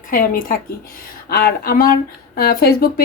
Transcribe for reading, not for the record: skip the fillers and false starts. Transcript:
আমি থাকি। আর আমার ফেসবুক।